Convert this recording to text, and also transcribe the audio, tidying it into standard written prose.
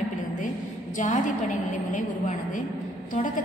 அமைப்பிலிருந்து ஜாதி படைநிலை முறை உருவானது. தொடக்க.